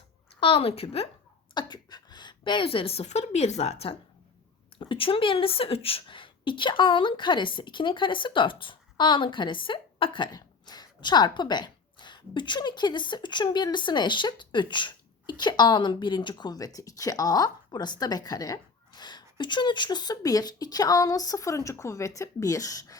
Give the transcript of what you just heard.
A'nın kübü A küp. B üzeri 0 1 zaten. 3'ün birlisi 3. 2A'nın karesi 2'nin karesi 4. A'nın karesi A kare. Çarpı B. 3'ün ikilisi 3'ün birlisine eşit 3. 2A'nın birinci kuvveti 2A. Burası da B kare. 3'ün üçlüsü 1. 2A'nın sıfırıncı kuvveti 1.